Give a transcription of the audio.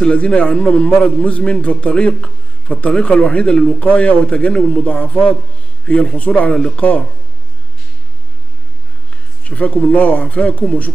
الذين يعانون من مرض مزمن، فالطريقة الوحيدة للوقاية وتجنب المضاعفات هي الحصول على اللقاح. شفاكم الله وعافاكم، وشكرا.